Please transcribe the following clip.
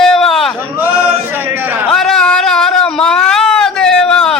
Hara Hara Hara Mahadeva.